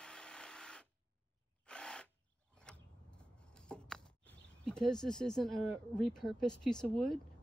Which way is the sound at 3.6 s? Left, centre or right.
Centre.